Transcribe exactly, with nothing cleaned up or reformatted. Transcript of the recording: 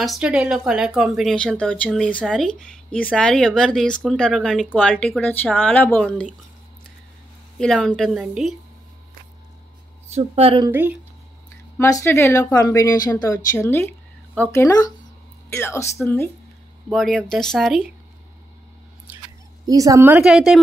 Mustard yellow colour కాంబినేషన్తో వచ్చింది ఈ శారీ. ఈ శారీ ఎవరు తీసుకుంటారో కానీ క్వాలిటీ కూడా చాలా బాగుంది. ఇలా ఉంటుందండి, సూపర్ ఉంది. మస్టర్డ్ ఎల్లో కాంబినేషన్తో వచ్చింది. ఓకేనా? ఇలా వస్తుంది body of the sari. ఈ సమ్మర్కి అయితే.